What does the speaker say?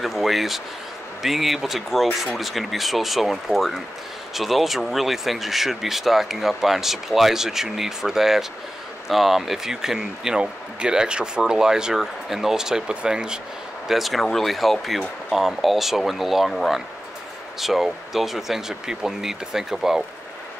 Ways, being able to grow food is going to be so, so important. So those are really things you should be stocking up on, supplies that you need for that. If you can, get extra fertilizer and those type of things, that's going to really help you also in the long run. So those are things that people need to think about.